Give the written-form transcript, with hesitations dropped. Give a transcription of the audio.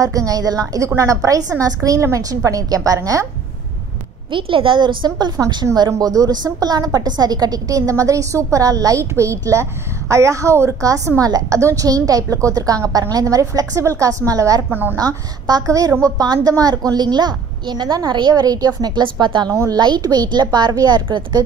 இருக்குங்க இதெல்லாம். இதுக்குண்டான ப்ரைஸ் நான் ஸ்க்ரீனில் மென்ஷன் பண்ணியிருக்கேன் பாருங்கள். வீட்டில் ஏதாவது ஒரு சிம்பிள் ஃபங்க்ஷன் வரும்போது ஒரு சிம்பிளான பட்டு சாரி கட்டிக்கிட்டு இந்த மாதிரி சூப்பராக லைட் வெயிட்டில் அழகாக ஒரு காசு மாலை, அதுவும் செயின் டைப்பில் கோத்துருக்காங்க பாருங்களேன். இந்த மாதிரி ஃப்ளெக்சிபிள் காசு மாலை வேர் பண்ணோன்னா பார்க்கவே ரொம்ப பாந்தமாக இருக்கும் இல்லைங்களா? என்னதான் நிறைய variety of necklace பார்த்தாலும் லைட் வெயிட்டில் பார்வையாக இருக்கிறதுக்கு.